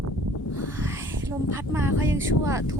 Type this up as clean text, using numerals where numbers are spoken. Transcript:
เฮ้ยลมพัดมาเขายังชั่ว